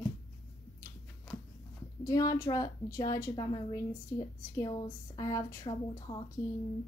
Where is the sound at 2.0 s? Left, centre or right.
Centre.